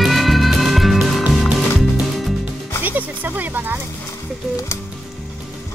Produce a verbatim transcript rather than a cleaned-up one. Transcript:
Видите, все были бананы. Угу.